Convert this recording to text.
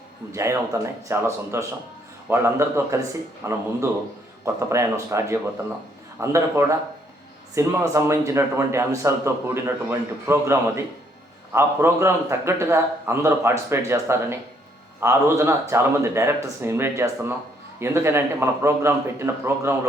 Join అవుతున్నాయి. చాలా సంతోషం. వాళ్ళందరితో కలిసి మనం ముందు కొత్త ప్రయాణం స్టార్ట్ చేయబోతున్నాం. అందరూ కూడా సినిమాకు సంబంధించినటువంటి అంశాలతో కూడినటువంటి ప్రోగ్రాం అది. ఆ ప్రోగ్రాం తగ్గట్టుగా అందరూ పార్టిసిపేట్ చేస్తారని ఆ రోజున చాలామంది డైరెక్టర్స్ని ఇన్వైట్ చేస్తున్నాం. ఎందుకనంటే మన ప్రోగ్రాం పెట్టిన ప్రోగ్రాంలో.